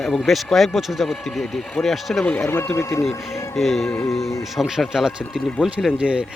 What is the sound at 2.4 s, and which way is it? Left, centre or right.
Speech, left.